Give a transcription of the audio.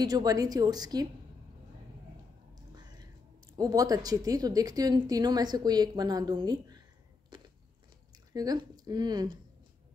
जो बनी थी ओट्स की वो बहुत अच्छी थी, तो देखती हूँ इन तीनों में से कोई एक बना दूँगी, ठीक है।